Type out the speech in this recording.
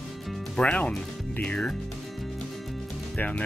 Brown deer down there.